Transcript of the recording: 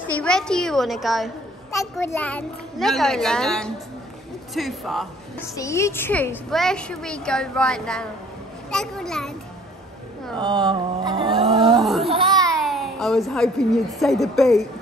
See, where do you want to go? Legoland. Legoland. No, Legoland. Too far. See, you choose. Where should we go right now? Legoland. Oh. I was hoping you'd say the beach.